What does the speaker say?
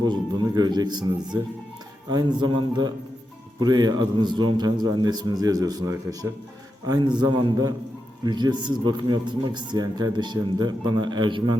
Bozulduğunu göreceksinizdir. Aynı zamanda buraya adınız, doğum tarihiniz ve anne isminizi yazıyorsunuz arkadaşlar. Aynı zamanda ücretsiz bakım yaptırmak isteyen kardeşlerim de bana Ercüment